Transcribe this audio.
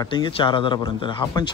Starting आहे 4000पर्यंत. हा पण.